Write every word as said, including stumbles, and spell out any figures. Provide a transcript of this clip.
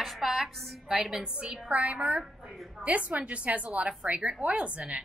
Smashbox Vitamin C Primer. This one just has a lot of fragrant oils in it.